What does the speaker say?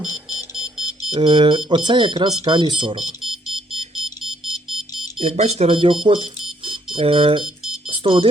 Оце якраз калій 40. Як бачите, радіокод 101.